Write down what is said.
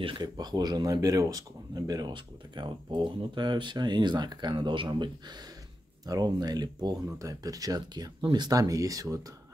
Видишь, как похоже на березку. На березку. Такая вот погнутая вся. Я не знаю, какая она должна быть. Ровная или погнутая. Перчатки. Ну, местами есть вот.